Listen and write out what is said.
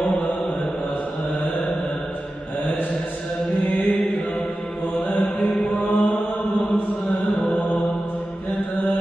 Με παρθένε, έζησε μήτρα των επί πάντων Θεών και.